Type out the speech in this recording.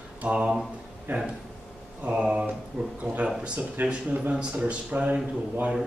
And we're going to have precipitation events that are spreading to a wider